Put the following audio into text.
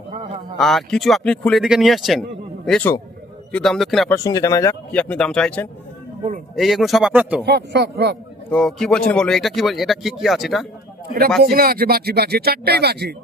আর কিছু আপনি খুলে এদিকে নিয়ে এসছেন, এসো কিছু দাম দক্ষিণ আপনার সঙ্গে জানা যাক কি আপনি দাম চাইছেন। বলুন। এই এগুলো সব আপনার তো? সব সব সব। তো কি বলছেন বলো, এটা কি এটা কি কি আছে? এটা এটা বকনা আছে, বাছি বাছি, চারটেই বাছি।